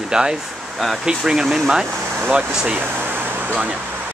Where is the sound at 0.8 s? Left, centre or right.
Centre.